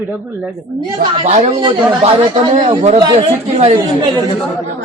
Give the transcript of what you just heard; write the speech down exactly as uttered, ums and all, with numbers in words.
বাইরে বাইরে তো ঘরে সিটকি মারি দিছে।